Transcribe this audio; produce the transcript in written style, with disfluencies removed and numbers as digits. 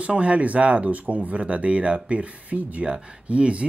São realizados com verdadeira perfídia e